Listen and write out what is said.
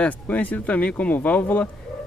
Conhecida também como válvula.